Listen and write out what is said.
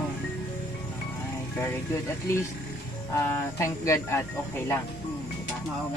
Ay, very good. At least, thank God at okay lang. Diba? Mao.